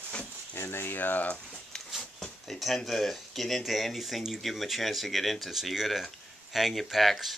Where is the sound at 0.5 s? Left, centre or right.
Left.